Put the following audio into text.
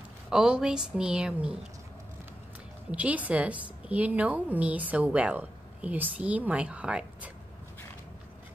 Always near me. Jesus, you know me so well. You see my heart.